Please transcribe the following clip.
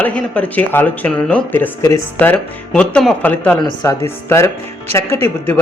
బలహీనపరిచే ఆలోచనలను తిరస్కరిస్తారు. ఉత్తమ ఫలితాలను సాధిస్తారు. చక్కటి బుద్ధి.